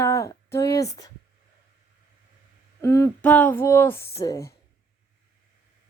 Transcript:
To jest Pawłowscy.